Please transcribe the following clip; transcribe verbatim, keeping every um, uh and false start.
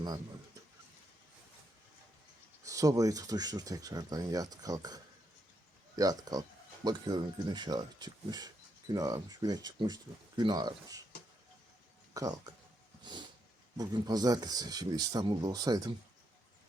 Mı? Sobayı tutuştur tekrardan, yat kalk. Yat kalk. Bakıyorum güneş ağır çıkmış. Gün ağarmış, güneş çıkmış diyor. Gün ağarmış. Kalk. Bugün pazartesi. Şimdi İstanbul'da olsaydım.